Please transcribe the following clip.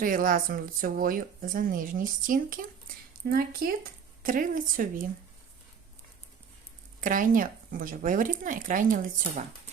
Разом лицьовою за нижні стінки, накид, 3 лицьові. Крайня, боже, виворітна і крайня лицьова.